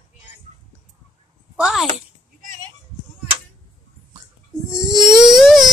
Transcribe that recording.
Why? You got it. I'm watching.